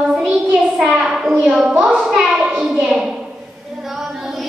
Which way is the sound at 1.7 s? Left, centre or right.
Centre.